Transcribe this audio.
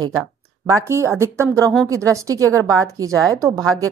बाकी अधिकतम ग्रहों की दृष्टि की अगर बात की जाए तो भाग्य।